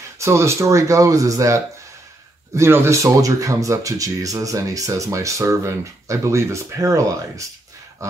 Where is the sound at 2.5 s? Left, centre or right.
Right.